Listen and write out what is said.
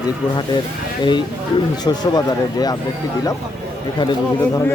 গাজীপুর হাটের এই শস্য বাজারে যে আপডেটটি দিলাম, এখানে বিভিন্ন ধরনের।